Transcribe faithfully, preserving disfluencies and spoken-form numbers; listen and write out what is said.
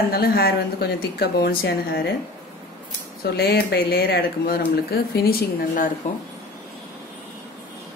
இருந்தாலும் ஹேர் வந்து கொஞ்சம் திக்காக பவுன்சியான hair. So layer by layer எடுக்கும்போது நம்மளுக்கு ஃபினிஷிங் நல்லாயிருக்கும்.